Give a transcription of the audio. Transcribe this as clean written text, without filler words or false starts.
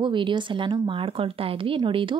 Videos ಎಲ್ಲನೂ ಮಾಡ್ಕೊಳ್ತಾ ಇದ್ವಿ. ನೋಡಿ, ಇದು.